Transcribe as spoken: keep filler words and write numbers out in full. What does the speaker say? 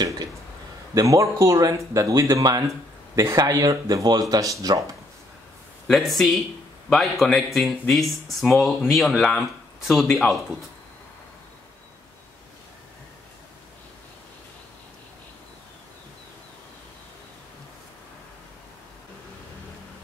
Circuit. The more current that we demand, the higher the voltage drop. Let's see by connecting this small neon lamp to the output.